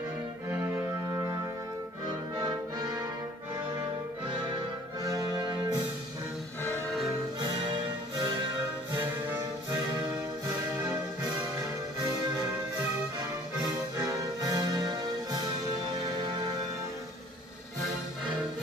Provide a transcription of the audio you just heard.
(no speech)